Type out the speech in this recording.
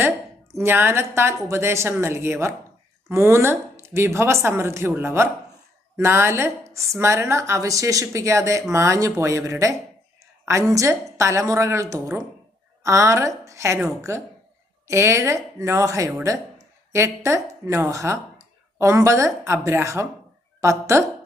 ജ്ഞാനത്താൽ ഉപദേശം നൽകിയവർ. 3 വിഭവസമൃദ്ധിയുള്ളവർ. 4 സ്മരണ അവശേഷിപ്പിക്കാതെ മാഞ്ഞു പോയവരുടെ. 5 തലമുറകൾ തോറും. 6 ഹെനോക്ക്. 7 നോഹയോട്. 8 നോഹ. 9 അബ്രാഹം. 10.